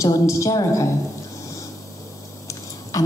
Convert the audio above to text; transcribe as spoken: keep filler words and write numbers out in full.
Jordan to Jericho. And